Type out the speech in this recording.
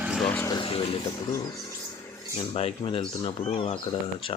దోసపల్లికి వెళ్ళేటప్పుడు నేను బైక్ మీద వెళ్తున్నప్పుడు అక్కడ.